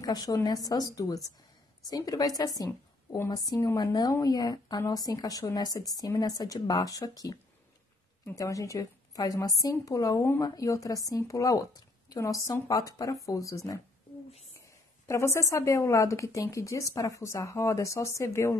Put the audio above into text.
Encaixou nessas duas. Sempre vai ser assim, uma sim, uma não, e a nossa encaixou nessa de cima e nessa de baixo aqui. Então, a gente faz uma sim, pula uma e outra sim, pula outra. Que o nosso são 4 parafusos, né? Pra você saber o lado que tem que desparafusar a roda, é só você ver o